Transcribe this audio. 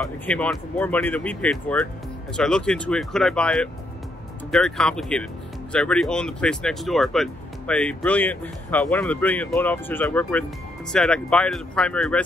It came on for more money than we paid for it. And so I looked into it. Could I buy it? Very complicated because I already own the place next door. But one of the brilliant loan officers I work with said I could buy it as a primary residence.